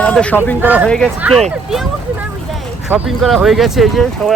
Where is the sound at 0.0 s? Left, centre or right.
Centre.